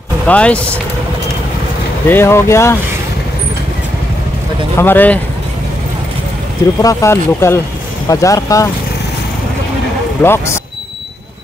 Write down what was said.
Guys ये हो गया हमारे त्रिपुरा का लोकल बाजार का ब्लॉग्स।